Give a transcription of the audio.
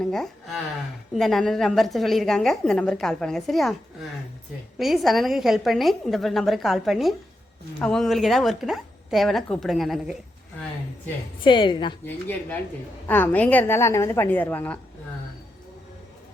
பண்ணுங்க. இந்த அண்ணன் நம்பர் சொல்லியிருக்காங்க, இந்த நம்பருக்கு கால் பண்ணுங்கள், சரியா? ஆ, சரி. ப்ளீஸ் அண்ணனுக்கு ஹெல்ப் பண்ணி இந்த நம்பருக்கு கால் பண்ணி அவங்க உங்களுக்கு ஏதாவது ஒர்க்குனா தேவைன்னா கூப்பிடுங்க அண்ணனுக்கு. ஆ, சரி. சரிண்ணா. எங்கே இருந்தாலும் சரி. ஆமாம், எங்கே இருந்தாலும் அண்ணன் வந்து பண்ணி தருவாங்களாம். ஆ.